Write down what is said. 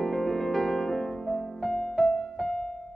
(no speech)